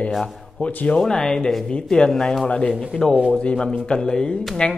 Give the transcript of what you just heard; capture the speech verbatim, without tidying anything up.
Hộ chiếu này, để ví tiền này, hoặc là để những cái đồ gì mà mình cần lấy nhanh.